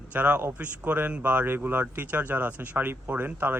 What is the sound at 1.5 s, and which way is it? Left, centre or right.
Speech, right.